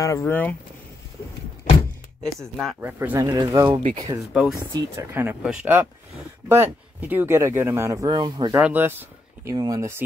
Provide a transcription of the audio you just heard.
Amount of room. This is not representative though, because both seats are kind of pushed up, but you do get a good amount of room regardless, even when the